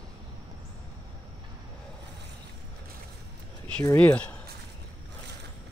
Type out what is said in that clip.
It sure is.